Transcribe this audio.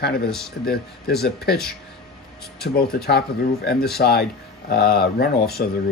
Kind of there's a pitch to both the top of the roof and the side runoffs of the roof.